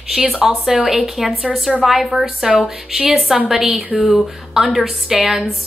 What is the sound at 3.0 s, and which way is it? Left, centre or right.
Speech, right.